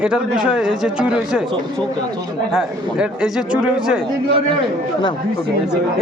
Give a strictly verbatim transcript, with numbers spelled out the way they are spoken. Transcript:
এটার বিষয়ে এই যে চুরি হয়েছে, হ্যাঁ, এ- এই যে চুরি হয়েছে না।